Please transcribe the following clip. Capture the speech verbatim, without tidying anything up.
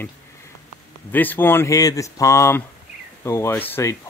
This one here, this palm, all those seed